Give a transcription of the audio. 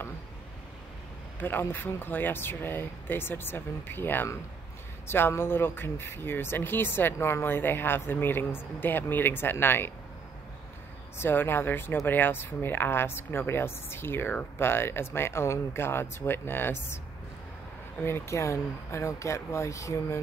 But on the phone call yesterday, they said 7 p.m. So I'm a little confused. And he said normally they have meetings at night. So now there's nobody else for me to ask. Nobody else is here. But as my own God's witness, I mean, again, I don't get why humans